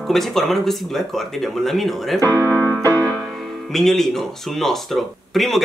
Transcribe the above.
Come si formano questi due accordi? Abbiamo la minore, mignolino sul nostro primo